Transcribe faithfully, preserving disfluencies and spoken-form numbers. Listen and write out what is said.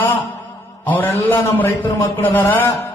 ಅವರೆಲ್ಲ ನಮ್ಮ ರೈತರ ಮಕ್ಕಳದಾರ.